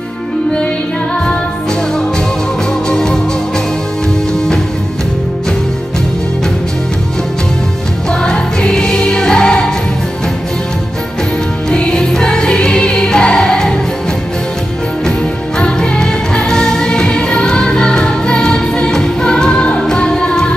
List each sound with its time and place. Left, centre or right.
2.9 s music: centre
8.1 s music: centre
11.7 s music: centre
15.6 s music: centre